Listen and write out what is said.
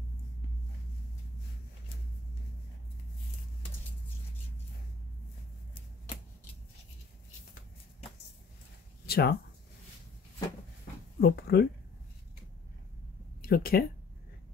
자, 로프를 이렇게.